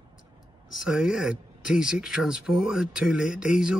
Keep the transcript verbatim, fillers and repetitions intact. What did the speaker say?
So yeah, T six Transporter, two litre diesel.